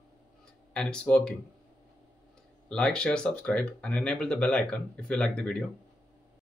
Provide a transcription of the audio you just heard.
And it's working. Like, share, subscribe and enable the bell icon if you like the video.